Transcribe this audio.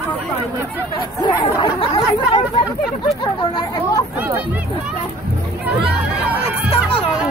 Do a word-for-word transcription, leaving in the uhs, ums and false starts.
I, I was trying to take a picture of her and I, I lost it.